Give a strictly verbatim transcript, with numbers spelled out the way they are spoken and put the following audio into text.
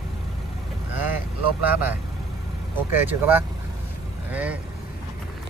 Đấy, lốp lát này. Ok chưa các bác? Đấy.